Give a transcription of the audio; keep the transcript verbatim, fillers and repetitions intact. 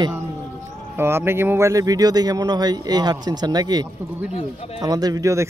ও, আপনি কি মোবাইলের ভিডিও দেখে মনে হয় এই হাট চিনছেন নাকি? আমাদের ভিডিও।